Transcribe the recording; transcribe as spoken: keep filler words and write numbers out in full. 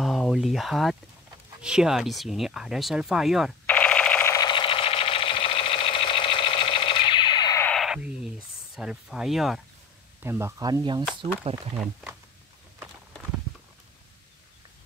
Wow, lihat. Ya, di sini ada Hellfire. Wih, Hellfire. Tembakan yang super keren.